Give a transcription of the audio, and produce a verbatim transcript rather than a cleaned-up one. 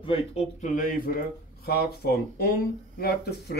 Weet op te leveren, gaat van on naar tevreden.